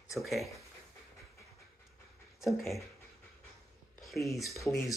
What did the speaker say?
It's okay. It's okay. Please, please.